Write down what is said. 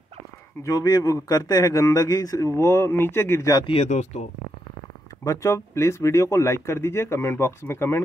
जो भी करते हैं गंदगी वो नीचे गिर जाती है। दोस्तों बच्चों प्लीज़ वीडियो को लाइक कर दीजिए, कमेंट बॉक्स में कमेंट।